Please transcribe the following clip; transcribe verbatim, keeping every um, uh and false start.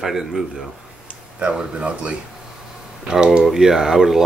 I didn't move, though. That would have been ugly. Oh, yeah, I would have.